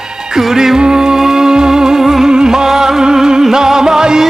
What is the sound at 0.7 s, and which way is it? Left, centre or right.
Music, right.